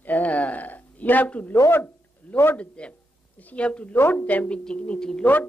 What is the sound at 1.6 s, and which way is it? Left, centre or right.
Speech, left.